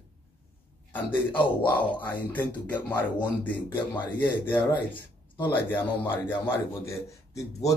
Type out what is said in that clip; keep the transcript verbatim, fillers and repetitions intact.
And they, oh wow, I intend to get married one day, get married. Yeah, they are right. It's not like they are not married. They are married, but they, they what.